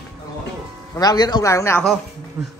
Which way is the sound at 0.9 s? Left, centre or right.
Centre.